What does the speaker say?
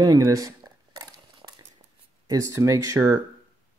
Doing this is to make sure